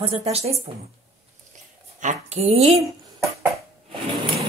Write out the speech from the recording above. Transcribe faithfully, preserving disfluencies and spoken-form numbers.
Fazer o teste da espuma. Aqui.